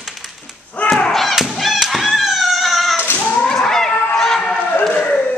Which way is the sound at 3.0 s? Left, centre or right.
Left.